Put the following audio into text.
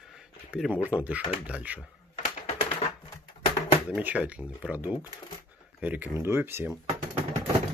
Теперь можно дышать дальше. Замечательный продукт. Рекомендую всем.